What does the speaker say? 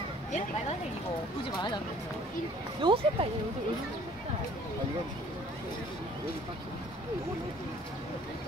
얘는 빨간색이고 굳이 말하자면 요 색깔, 요 색깔. 아, 이건 여기 딱.